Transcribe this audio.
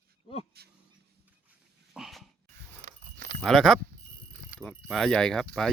มาแล้วครับ ตัวปลาใหญ่ครับปลา